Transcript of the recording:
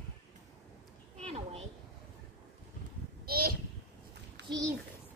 Ran away. Eh. Jesus.